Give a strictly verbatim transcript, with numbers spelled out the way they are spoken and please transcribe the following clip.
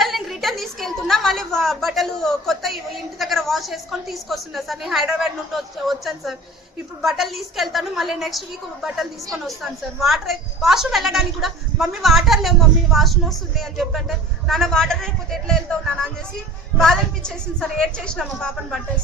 నేను రిటర్న్ తీసుకెళ్తున్నా, మళ్ళీ వా- బట్టలు కొత్త ఇంటి దగ్గర వాష్ చేసుకొని తీసుకొస్తున్నా సార్. నేను హైదరాబాద్ నుండి వచ్చ- వచ్చాను సార్. ఇప్పుడు బట్టలు తీసుకెళ్తాను, మళ్ళీ నెక్స్ట్ వీక్ బట్టలు తీసుకొని వస్తాను sir. Water washroom వెళ్ళడానికి కూడా మమ్మీ వాటర్ లేవు మమ్మీ, వాష్రూమ్ వస్తుంది అని చెప్పి అంటే, నాన్న వాటర్ లేకపోతే ఎట్లా వెళ్తావు నాన్న అని చేసి బాధ అనిపించేసింది సార్. ఏడ్ చేసిన మా పాపను బట్టలు.